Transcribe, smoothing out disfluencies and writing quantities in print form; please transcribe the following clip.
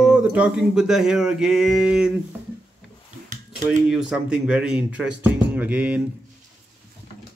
The Talking Buddha here again, showing you something very interesting again.